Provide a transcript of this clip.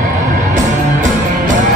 (no speech)